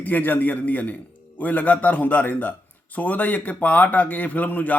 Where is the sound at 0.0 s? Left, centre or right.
Left.